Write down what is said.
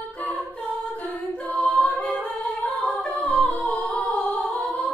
Когда, когда, милый, когда.